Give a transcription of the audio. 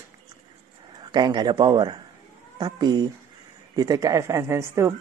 Kayak nggak ada power. Tapi di TKF Enhance itu